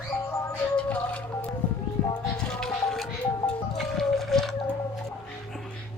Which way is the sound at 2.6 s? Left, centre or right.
Centre.